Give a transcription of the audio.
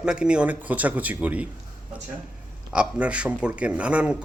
আপনাকে নিয়ে অনেক খোঁচাখুচি করি। আচ্ছা। আপনার সম্পর্কে নানান।